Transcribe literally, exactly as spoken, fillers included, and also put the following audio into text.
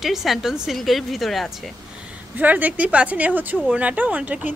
স্যান্টন সিল্কের ভিতরে আছে। ভিউয়ার্স দেখতেই পাচ্ছেন, এ হচ্ছে ওড়নাটা। ওড়নাটা কিন্তু।